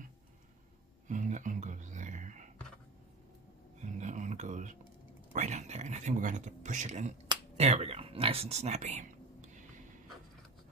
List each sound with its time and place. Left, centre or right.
1.0 s whispering: right
3.8 s music: right
5.3 s speech: right